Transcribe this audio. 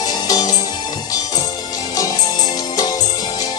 (no speech)